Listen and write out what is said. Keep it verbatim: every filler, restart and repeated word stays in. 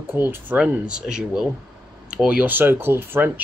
So-called friends, as you will, or your so-called French.